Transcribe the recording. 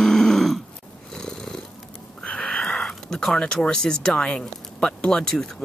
The Carnotaurus is dying, but Bloodtooth